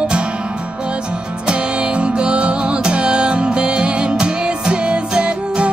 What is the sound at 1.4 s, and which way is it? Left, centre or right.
Music, right.